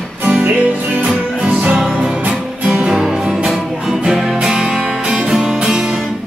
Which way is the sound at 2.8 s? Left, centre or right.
Centre.